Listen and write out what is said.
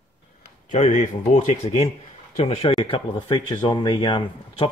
Joe here from Vortex again. Just want to show you a couple of the features on the top.